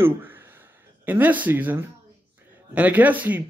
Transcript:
In this season, and I guess he